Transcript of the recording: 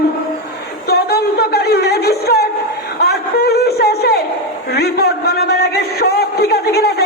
তদন্তকারী ম্যাজিস্ট্রেট আর পুলিশ এসে রিপোর্ট বানাবার আগে সব ঠিক আছে কিনা।